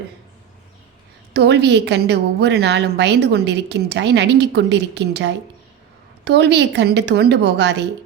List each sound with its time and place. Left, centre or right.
1.3 s a woman's voice: right